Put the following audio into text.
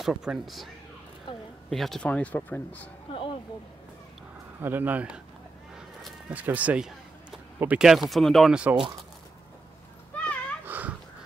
Footprints. Oh yeah. We have to find these footprints. All of them. I don't know. Let's go see. But be careful from the dinosaur.